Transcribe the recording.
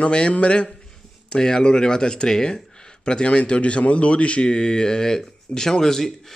Novembre e allora è arrivata il 3, praticamente oggi siamo al 12 e diciamo così.